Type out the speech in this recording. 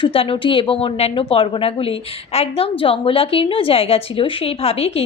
সুতানুটি এবং অন্যান্য পরগনাগুলি একদম জঙ্গলাকীর্ণ জায়গা ছিল, সেইভাবেই।